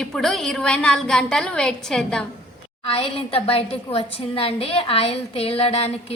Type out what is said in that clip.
ఇప్పుడు 24 గంటలు వెయిట్ చేద్దాం. ఆయిల్ ఇంత బయటకు వచ్చిందండి. ఆయిల్ తేలడానికి.